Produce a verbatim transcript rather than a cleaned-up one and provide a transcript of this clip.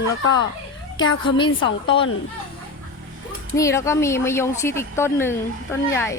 แล้วก็แก้วขมิ้นสองต้น นี่แล้วก็มีมะยงชิดอีกต้นหนึ่งต้นใหญ่